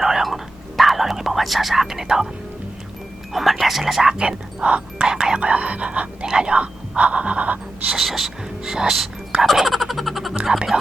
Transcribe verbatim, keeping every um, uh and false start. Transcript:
Yung talo yung ibang bansa sa akin ito. Humanda sila sa akin. Oh, kaya-kaya ko. Tingnan nyo. Oh, sus, sus, sus. Grabe. Grabe, oh.